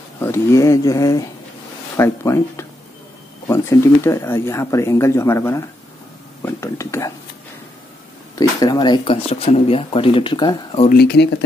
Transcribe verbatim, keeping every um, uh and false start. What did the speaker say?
और ये जो है five point one centimetre, और यहाँ पर एंगल जो हमारा बना वन ट्वेंटी का। तो इस तरह हमारा एक कंस्ट्रक्शन हो गया क्वाड्रिलेटरल का। और लिखने का।